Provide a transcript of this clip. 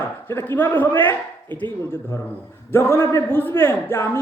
সেটা কিভাবে হবে? এটাই বলছে ধর্ম। যখন আপনি বুঝবেন যে আমি